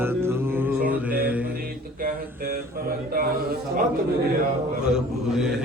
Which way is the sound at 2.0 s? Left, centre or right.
Right.